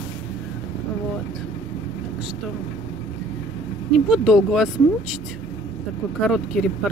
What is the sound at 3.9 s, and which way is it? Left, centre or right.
Speech, centre.